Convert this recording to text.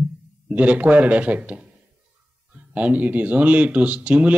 the required effect, and it is only to stimulate.